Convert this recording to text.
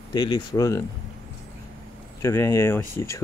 Daily Frozen，这边也有洗车。